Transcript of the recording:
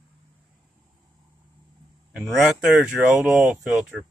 And right there's your old oil filter.